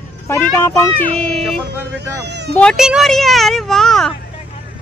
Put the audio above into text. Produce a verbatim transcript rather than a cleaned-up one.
परी कहाँ पहुंची? बोटिंग हो रही है, अरे वाह।